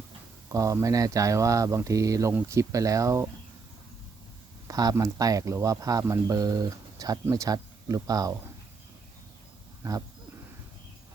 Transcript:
ก็ไม่แน่ใจว่าบางทีลงคลิปไปแล้ว ภาพมันแตกหรือว่าภาพมันเบลอชัดไม่ชัดหรือเปล่า นะครับ